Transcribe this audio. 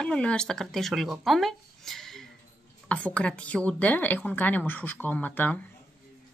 Λέω ας τα κρατήσω λίγο ακόμη. Αφού κρατιούνται, έχουν κάνει όμως φουσκώματα.